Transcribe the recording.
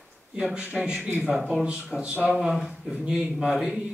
Jak szczęśliwa Polska cała, w niej Maryi.